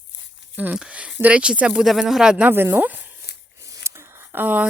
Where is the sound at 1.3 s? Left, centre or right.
Right.